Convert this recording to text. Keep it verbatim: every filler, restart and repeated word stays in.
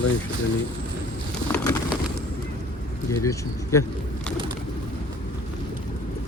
Alayım şu döneyi. Geliyor çünkü. Gel.